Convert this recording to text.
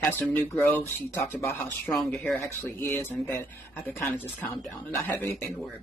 have some new growth. She talked about how strong your hair actually is and that I could kind of just calm down and not have anything to worry about.